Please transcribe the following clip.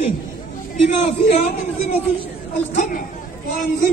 بما فيها أنظمة القمع وأنظمة.